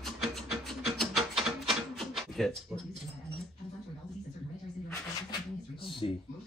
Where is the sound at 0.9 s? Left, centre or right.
Centre.